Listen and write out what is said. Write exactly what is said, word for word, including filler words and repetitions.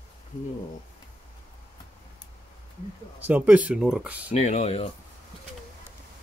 No. Se on pyssy nurkassa. Niin on joo.